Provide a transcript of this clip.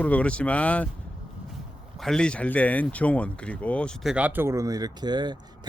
그렇지만 관리 잘 된 정원, 그리고 주택 앞쪽으로는 이렇게.